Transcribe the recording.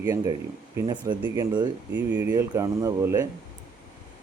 കഴിയും. പിന്നെ ശ്രദ്ധിക്കേണ്ടത് ഈ വീഡിയോയിൽ കാണുന്ന പോലെ.